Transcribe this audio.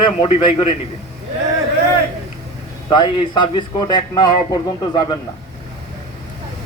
Modify করে নিবে। তাই এই সার্ভিস কোড এক না হওয়া পর্যন্ত যাবেন না।